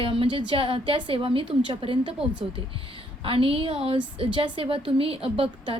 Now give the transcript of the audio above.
म्हणजे ज्या त्या सेवा मी तुमच्यापर्यंत पोहोचवते आणि ज्या सेवा तुम्ही बघता.